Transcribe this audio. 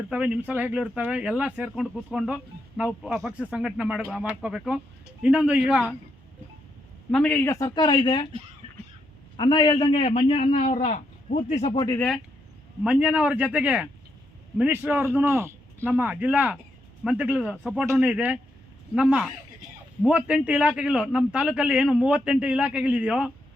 ಇರ್ತವೆ, ನಿಮ್ಮ ಸಲಹೆಗಳು ಇರ್ತವೆ, ಎಲ್ಲ ಸೇರ್ಕೊಂಡು ಕೂತ್ಕೊಂಡು ನಾವು ಪಕ್ಷ ಸಂಘಟನೆ ಮಾಡ್ಕೋಬೇಕು. ಇನ್ನೊಂದು, ಈಗ ನಮಗೆ ಈಗ ಸರ್ಕಾರ ಇದೆ. ಅಣ್ಣ ಹೇಳ್ದಂಗೆ ಮಂಜ ಅಣ್ಣ ಅವರ ಪೂರ್ತಿ ಸಪೋರ್ಟ್ ಇದೆ. ಮಂಜಣ್ಣ ಅವರ ಜೊತೆಗೆ ಮಿನಿಸ್ಟರ್ ಅವ್ರದ್ದು, ನಮ್ಮ ಜಿಲ್ಲಾ ಮಂತ್ರಿಗಳ ಸಪೋರ್ಟೂ ಇದೆ. ನಮ್ಮ 38 ಇಲಾಖೆಗಳು, ನಮ್ಮ ತಾಲೂಕಲ್ಲಿ ಏನು 38 ಇಲಾಖೆಗಳಿದೆಯೋ.